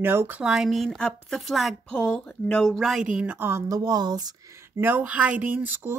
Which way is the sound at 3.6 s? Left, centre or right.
Right.